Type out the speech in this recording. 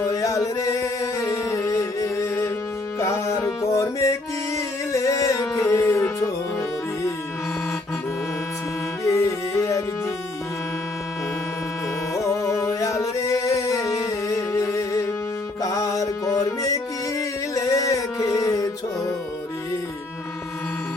দয়াল রে, কার কর্মে কি লেখেছ রে, নসিবে একদিন। ও দয়াল রে, কার কর্মে কি লেখেছ রে।